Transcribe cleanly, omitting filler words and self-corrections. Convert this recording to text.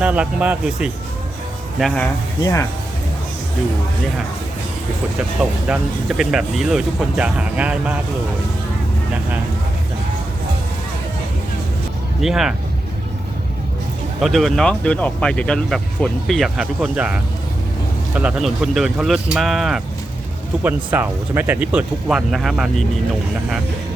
น่ารักมากดูสิ นะฮะนี่ฮะ ดูนี่ฮะเดี๋ยวฝนจะตกด้านจะเป็นแบบนี้เลยทุกคนจะหาง่ายมากเลย นะฮะ นี่ฮะ เราเดินเนาะเดินออกไปเดี๋ยวจะแบบฝนเปียกค่ะทุกคนจ๋า ตลาดถนนคนเดินเขาเลิศมาก ทุกวันเสาร์ใช่ไหมแต่นี่เปิดทุกวันนะฮะมานีมีนมนะฮะ